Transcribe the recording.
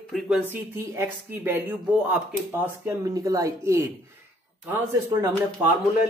Frequency थी, x की value वो आपके पास क्या निकल आई 8। कहां से स्टूडेंट हमने फार्मूला।